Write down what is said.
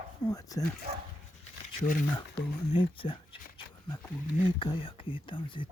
Оце чорна полуниця чи чорна клубника, як її там.